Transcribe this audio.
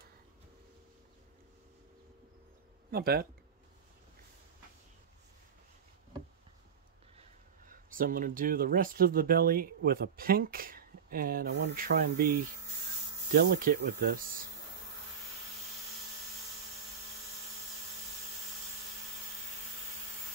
Not bad. So I'm going to do the rest of the belly with a pink, and I want to try and be delicate with this.